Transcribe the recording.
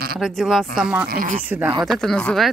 Родила сама. Иди сюда. Вот это называется.